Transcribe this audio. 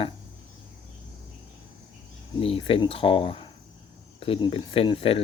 นี่เส้นคอ ขึ้นเป็นเส้นเส้น